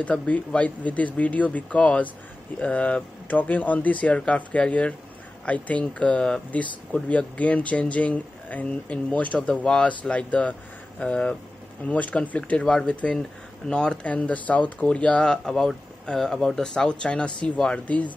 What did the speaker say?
With this video because talking on this aircraft carrier, I think this could be a game changing in most of the wars, like the most conflicted war between North and the South Korea about the South China Sea war.